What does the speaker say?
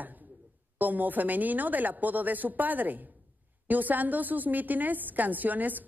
como femenino del apodo de su padre, y usando sus mítines canciones.